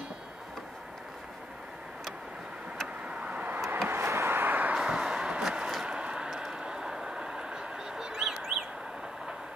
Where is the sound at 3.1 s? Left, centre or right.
Right.